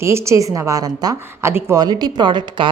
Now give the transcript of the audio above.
Taste చేసిన వారంతా అది క్వాలిటీ ప్రోడక్ట్.